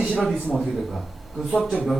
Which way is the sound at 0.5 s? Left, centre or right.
Centre.